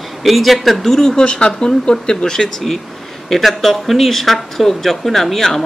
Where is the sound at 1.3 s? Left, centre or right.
Left.